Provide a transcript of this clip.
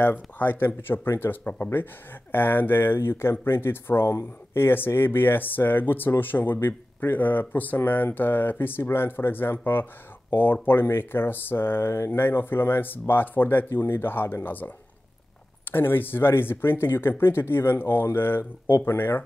Have high temperature printers probably, and you can print it from ASA, ABS. Good solution would be Prusament, PC Blend, for example, or Polymaker's nylon filaments, but for that you need a hardened nozzle. Anyway, it's very easy printing. You can print it even on the open air.